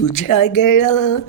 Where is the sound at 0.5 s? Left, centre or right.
Left.